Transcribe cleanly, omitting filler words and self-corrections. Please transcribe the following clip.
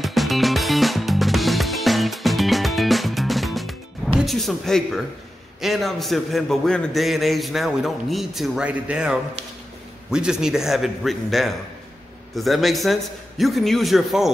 Get you some paper and obviously a pen, but we're in a day and age now, we don't need to write it down. We just need to have it written down. Does that make sense? You can use your phone.